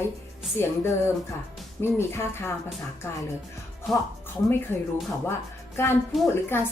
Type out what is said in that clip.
เสียงเดิมค่ะ ไม่มีท่าทางภาษากายเลย เพราะเขาไม่เคยรู้ค่ะว่าการพูดหรือการ